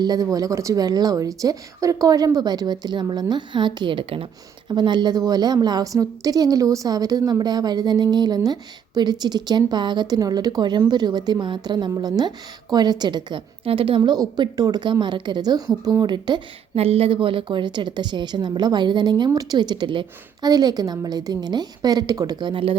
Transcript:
നല്ലതുപോലെ കുറച്ച് വെള്ളം ഒഴിച്ച് ഒരു കുഴമ്പ് പരുവത്തിൽ നമ്മളൊന്ന് ആക്കിയെടുക്കണം. അപ്പോൾ നല്ലതുപോലെ നമ്മൾ ആവശ്യത്തിന് ഒത്തിരി അങ്ങ് ലൂസാവരുത്. നമ്മുടെ ആ വഴുതനങ്ങയിലൊന്ന് പിടിച്ചിരിക്കാൻ പാകത്തിനുള്ളൊരു കുഴമ്പ് രൂപത്തിൽ മാത്രം നമ്മളൊന്ന് കുഴച്ചെടുക്കുക. അതിനകത്തോട്ട് നമ്മൾ ഉപ്പിട്ട് കൊടുക്കാൻ മറക്കരുത്. ഉപ്പും കൂടി ഇട്ട് നല്ലതുപോലെ കുഴച്ചെടുത്ത ശേഷം നമ്മൾ വഴുതനങ്ങ മുറിച്ച് വെച്ചിട്ടില്ലേ, അതിലേക്ക് നമ്മളിതിങ്ങനെ പുരട്ടി കൊടുക്കുക.